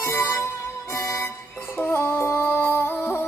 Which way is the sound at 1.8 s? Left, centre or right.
Left.